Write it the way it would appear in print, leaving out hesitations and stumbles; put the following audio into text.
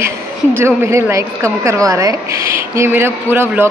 जो मेरे लाइक्स कम करवा रहा है। ये मेरा पूरा व्लॉग।